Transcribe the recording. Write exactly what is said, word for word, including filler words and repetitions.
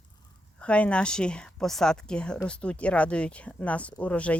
Хай наші посадки ростуть і радують нас урожаєм.